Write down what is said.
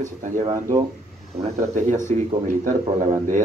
Se están llevando una estrategia cívico-militar por la bandera.